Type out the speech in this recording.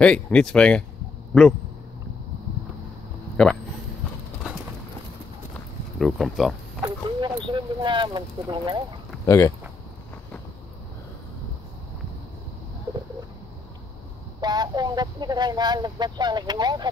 Hé, niet springen. Blue. Kom maar. Blue komt al. Proberen zonder namen te doen, hè? Oké. Ja, omdat iedereen waarschijnlijk morgen.